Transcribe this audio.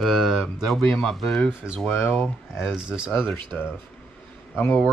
They'll be in my booth as well as this other stuff. I'm gonna work.